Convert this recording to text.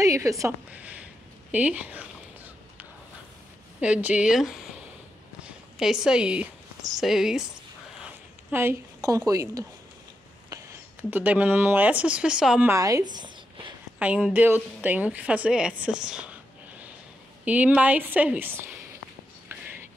Aí, pessoal. E meu dia é isso aí. Serviço aí concluído. Eu tô terminando essas, pessoal, mas ainda eu tenho que fazer essas. E mais serviço.